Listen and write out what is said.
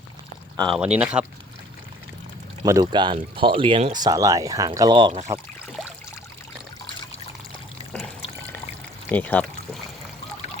วันนี้นะครับ มาดูการเพาะเลี้ยงสาหร่ายหางกระรอกนะครับ นี่ครับ